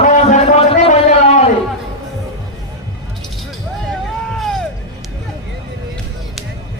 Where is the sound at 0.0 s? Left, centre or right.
Left.